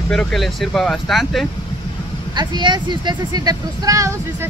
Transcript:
Espero que les sirva bastante. Así es, si usted se siente frustrado, si usted